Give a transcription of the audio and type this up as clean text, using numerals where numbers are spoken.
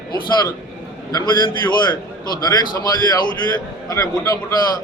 અવસર જન્મજયંતિ હોય તો દરેક સમાજે આવવું જોઈએ અને મોટા મોટા.